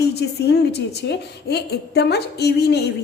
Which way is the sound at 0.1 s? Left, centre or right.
Left.